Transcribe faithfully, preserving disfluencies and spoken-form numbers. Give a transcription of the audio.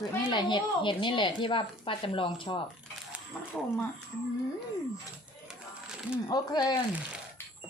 นี่แหละเห็ดเห็ดนี่แหละที่ว่าป้าจำลองชอบ มันขมอ่ะ อืม อืม โอเค